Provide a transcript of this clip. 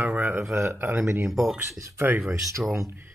Out of an aluminium box. It's very, very strong.